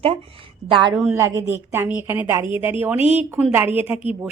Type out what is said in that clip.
দারুণ লাগে দেখতে। আমি এখানে দাঁড়িয়ে দাঁড়িয়ে অনেকক্ষণ দাঁড়িয়ে থাকি।